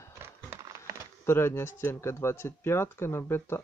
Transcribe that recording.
Передня стінка 25 набита.